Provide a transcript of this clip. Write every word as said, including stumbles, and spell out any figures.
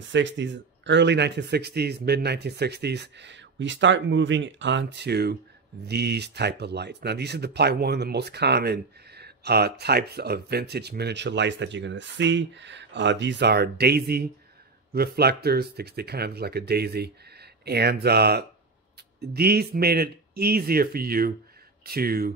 sixties, early nineteen sixties, mid nineteen sixties, we start moving on to these type of lights. Now, these are the probably one of the most common uh, types of vintage miniature lights that you're gonna see. Uh, these are daisy reflectors. They, they kind of look like a daisy. And uh, these made it easier for you to